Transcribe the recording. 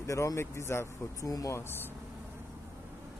Dem don make visa for 2 months.